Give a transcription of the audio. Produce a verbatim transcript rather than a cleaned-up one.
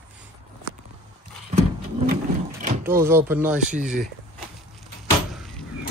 Doors open nice, easy.